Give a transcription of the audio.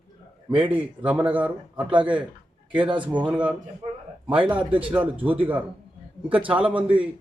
మేడి రమణ గారు, అట్లాగే కేదాసి మోహన్ గారు, మహిళా అధ్యక్షురాలు జ్యోతి గారు, ఇంకా చాలామంది.